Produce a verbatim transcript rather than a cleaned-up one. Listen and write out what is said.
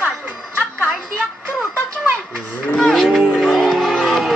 काटूं। अब काट दिया तो रोता क्यों है?